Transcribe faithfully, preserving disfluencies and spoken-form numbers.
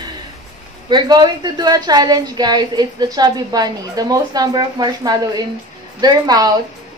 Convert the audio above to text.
We're going to do a challenge, guys. It's the Chubby Bunny. The most number of marshmallow in their mouth.